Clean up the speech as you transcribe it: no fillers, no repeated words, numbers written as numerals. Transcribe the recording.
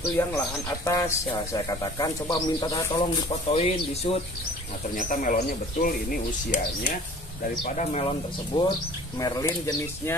Itu yang lahan atas ya, saya katakan coba minta tolong dipotoin, di shoot. Nah ternyata melonnya betul ini usianya daripada melon tersebut, Merlin jenisnya.